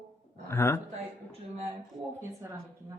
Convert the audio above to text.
Tutaj uczymy głównie ceramiki.